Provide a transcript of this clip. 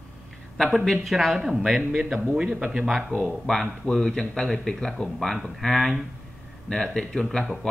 តែពិតមានច្រើនមិនមែនមានតែមួយទេបើខ្ញុំបាទក៏បានធ្វើអញ្ចឹងទៅហើយពេលខ្លះក៏មិនបានបង្ហាញនៅអតិថិជនខ្លះក៏គាត់។